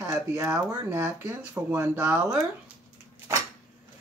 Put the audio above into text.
Happy Hour napkins for $1.